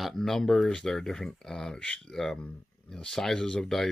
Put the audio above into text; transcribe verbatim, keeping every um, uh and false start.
Not numbers. There are different uh, um, you know, sizes of dice.